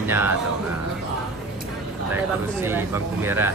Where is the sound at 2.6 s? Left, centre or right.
Centre.